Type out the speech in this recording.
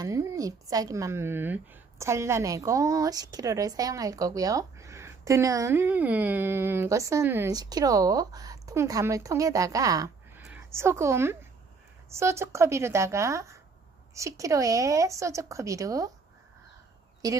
잎사귀만 잘라내고 10kg를 사용할 거고요. 드는 것은 10kg 통 담을 통에다가 소금 소주컵으로다가 10kg에 소주컵으로.